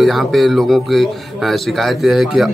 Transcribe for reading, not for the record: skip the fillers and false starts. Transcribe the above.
यहाँ पे लोगों की शिकायत यह है कि।